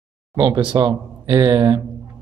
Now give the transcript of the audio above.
Bom, pessoal,